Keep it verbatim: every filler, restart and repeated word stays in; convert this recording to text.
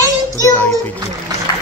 खुद आगे पीछे।